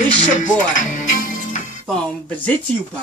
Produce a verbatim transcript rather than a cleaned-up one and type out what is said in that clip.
It's your boy from Visit.